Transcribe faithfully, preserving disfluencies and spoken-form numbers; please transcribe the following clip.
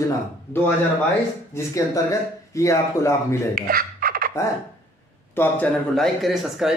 योजना दो हज़ार बाईस, जिसके अंतर्गत ये आपको लाभ मिलेगा है। तो आप चैनल को लाइक करें, सब्सक्राइब।